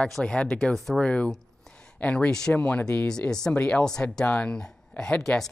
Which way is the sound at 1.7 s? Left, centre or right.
Left.